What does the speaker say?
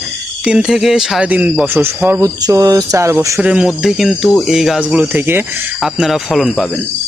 3 থেকে 3.5 বছর, সর্বোচ্চ 4 বছরের মধ্যে কিন্তু এই গাছগুলো থেকে আপনারা ফলন পাবেন।